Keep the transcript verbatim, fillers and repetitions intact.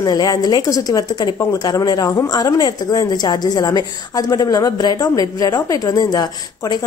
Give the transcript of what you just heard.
இல்லையா, அந்த லேக்கை சுற்றி வரதுக்கு கண்டிப்பாக உங்களுக்கு அரை மணி நேரம் ஆகும். அரை மணி நேரத்துக்கு தான் இந்த சார்ஜஸ் எல்லாமே. அது மட்டும் இல்லாமல் bread omelette bread omelette வந்து இந்த கொடைக்கானல்.